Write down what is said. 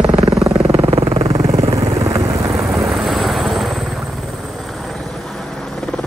(no speech)